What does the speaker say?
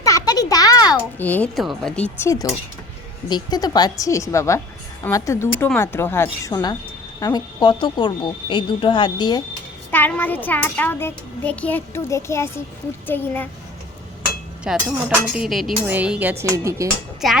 তাড়াতাড়ি দাও। এই তো বাবা, দিচ্ছি তো, দেখতে তো পাচ্ছিস বাবা, আমার তো দুটো মাত্র হাত সোনা, আমি কত করব এই দুটো হাত দিয়ে। তার মাঝে চাটাও দেখি, একটু দেখে আসি ফুটছে কিনা। চা তো মোটামুটি রেডি হয়েই গেছে এদিকে। চা।